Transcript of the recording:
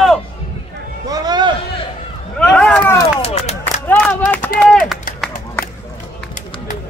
Bravo! Bravo, Matke!